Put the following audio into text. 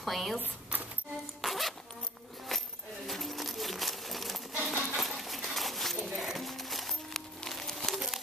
Please.